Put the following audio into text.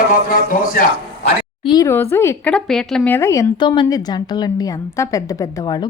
ఈరోజు ఇక్కడ పీటల మీద ఎంతోమంది జంటలండి, అంతా పెద్ద పెద్దవాళ్ళు.